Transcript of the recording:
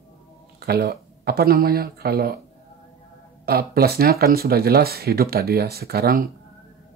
Kalau apa namanya? Kalau plusnya kan sudah jelas hidup tadi ya. Sekarang.